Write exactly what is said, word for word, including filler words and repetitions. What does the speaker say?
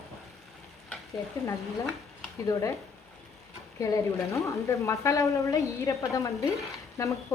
சேர்த்து நல்லா இதோட கிளறி விடணும். அந்த மசாலாவில் உள்ள ஈரப்பதம் வந்து நமக்கு.